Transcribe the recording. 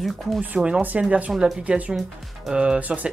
Du coup, sur une ancienne version de l'application, sur cette